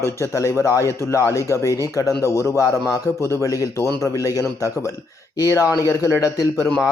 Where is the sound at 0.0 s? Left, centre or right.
Left.